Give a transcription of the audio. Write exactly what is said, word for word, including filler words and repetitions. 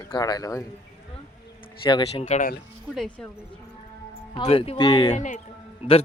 काढायला होय, शेवगा शेंग काढायला. कुठे शेवग्याची? ते- ते- धर.